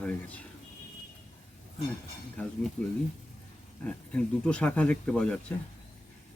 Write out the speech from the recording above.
হয়ে গেছে। হ্যাঁ, ঘাসগুলো তুলে দিই। হ্যাঁ, এখানে দুটো শাখা দেখতে পাওয়া যাচ্ছে।